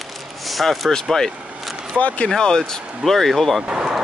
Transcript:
Have first bite. Fucking hell, it's blurry. Hold on.